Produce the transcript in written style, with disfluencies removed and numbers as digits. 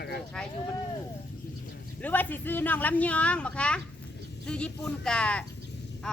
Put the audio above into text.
ใครอยู่มันฮู้ หรือว่าสิซื้อน้องลำยองบ่คะ ซื้อญี่ปุ่นกะ